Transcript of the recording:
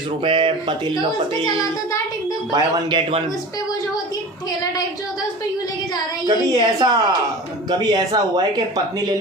रुपए, पति लो तो उस पे पति, चलाता था टिकटॉक पे। Buy one get one. उस पे वो जो होती है ठेला टाइप जो होता है, उस पे यूं लेके जा रहे हैं। कभी ऐसा हुआ है कि पत्नी ले।